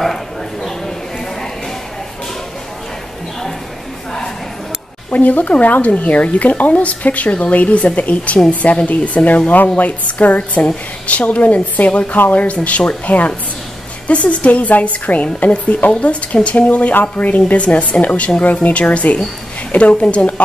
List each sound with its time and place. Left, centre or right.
5.1 s speech: left
17.6 s a woman's voice: left